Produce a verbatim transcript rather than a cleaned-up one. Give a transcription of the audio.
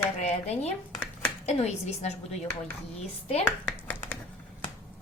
Всередині. Ну і, звісно ж, буду його їсти.